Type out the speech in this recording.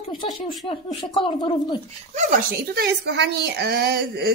Jakimś czasie już się kolor wyrównuje. No właśnie, i tutaj jest, kochani,